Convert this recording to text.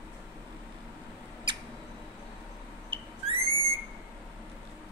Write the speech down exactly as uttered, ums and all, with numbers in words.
(no speech)